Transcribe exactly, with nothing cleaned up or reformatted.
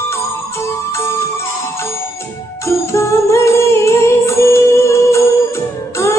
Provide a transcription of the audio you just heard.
तुका म्हणे ऐसी.